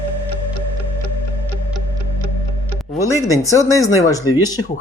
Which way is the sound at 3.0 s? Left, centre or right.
Centre.